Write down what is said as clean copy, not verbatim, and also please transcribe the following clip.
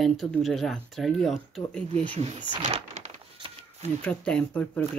Durerà tra gli 8 e i 10 mesi. Nel frattempo il programma.